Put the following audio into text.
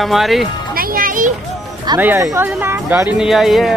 हमारी नहीं आई, नहीं आई, गाड़ी नहीं आई है।